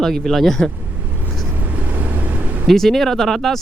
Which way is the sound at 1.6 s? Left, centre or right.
Right.